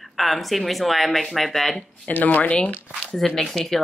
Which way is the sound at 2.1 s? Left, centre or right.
Left.